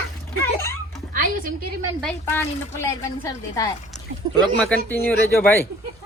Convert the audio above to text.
આયુષ એમ કરી મેન ભાઈ, પાણી નું પલાય બની શરદી થાય. બ્લોગમાં કન્ટિન્યુ રહેજો ભાઈ.